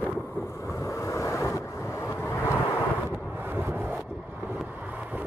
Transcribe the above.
(no speech)